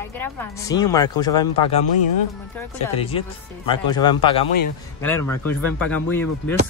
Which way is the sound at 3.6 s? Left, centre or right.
Centre.